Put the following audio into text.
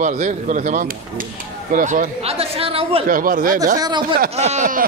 زين؟ كله تمام؟ كل اخبار؟ هذا شهر أول. شو اخبار زين؟ هذا شهر أول.